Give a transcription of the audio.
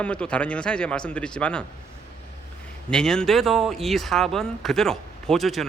또 다른 영상에 제가 말씀드렸지만은 내년도에도 이 사업은 그대로 보조 지원을.